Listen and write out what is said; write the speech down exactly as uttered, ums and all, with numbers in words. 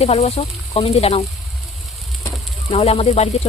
ভালোবাসো কমেন্টে জানাও, নাহলে আমাদের বাড়িতে।